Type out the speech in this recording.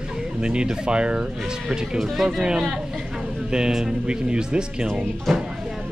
And they need to fire a particular program, then we can use this kiln.